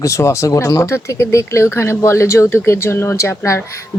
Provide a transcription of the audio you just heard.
কিছু আছে ঘটনা? কোথা থেকে দেখলে ওখানে বলে যৌতুকের জন্য যে আপনার।